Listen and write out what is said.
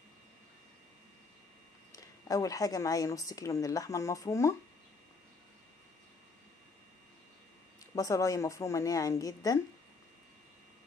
أول حاجة معايا نص كيلو من اللحمة المفرومه، بصلايه مفرومه ناعم جدا.